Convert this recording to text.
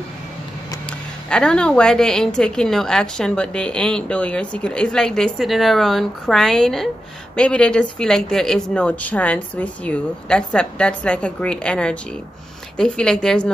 I don't know why they ain't taking no action, but they ain't though. Your secret. It's like they sitting around crying. Maybe they just feel like there is no chance with you. That's like a great energy. They feel like there's no